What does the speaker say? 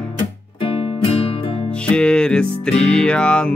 Через 3.